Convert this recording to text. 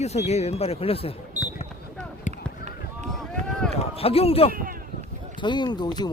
규석의 왼발에 걸렸어요. 자, 박용정. 저 형님도 지금.